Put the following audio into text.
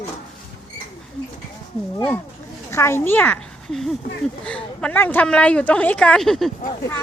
โหใครเนี่ย มานั่งทำอะไรอยู่ตรงนี้กัน